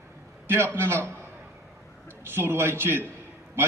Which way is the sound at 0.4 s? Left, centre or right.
Right.